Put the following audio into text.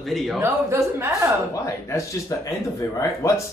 Video. No, it doesn't matter. Why? That's just the end of it, right? What's